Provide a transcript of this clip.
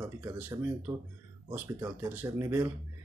Fábrica de cemento, hospital tercer nivel.